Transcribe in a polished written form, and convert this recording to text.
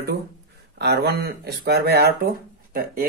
To R1 square by R2। तो।